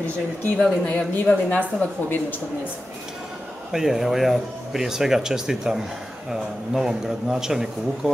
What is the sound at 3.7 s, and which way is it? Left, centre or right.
Speech, centre.